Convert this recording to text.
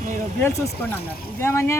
మీరు బెయిల్ చూసుకోండి అన్నారు. ఇదేమన్యాయం?